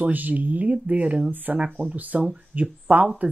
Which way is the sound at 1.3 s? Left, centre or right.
Right.